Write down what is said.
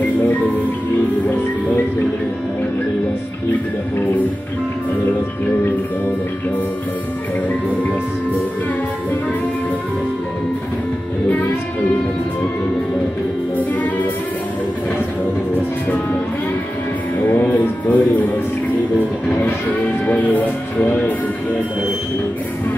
Lord will give, he was floating in the hand and he was deep in the hole, and he was going down and down by thought when he was floating and floating and floating as low. And he whispering and floating and floating and floating, and he was flying by thought, and he was falling by feet. And while his body was still in the ashes, while he was trying to get out of it.